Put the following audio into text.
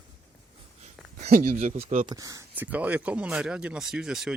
Дід вже сказати, цікаво, в якому наряді нас Юзя сьогодні.